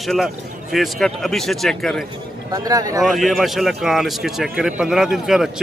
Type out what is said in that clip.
माशाल्लाह face cut अभी से चेक करें। 15 दिन। और ये माशाल्लाह कान इसके चेक करें, 15 दिन का बच्चा।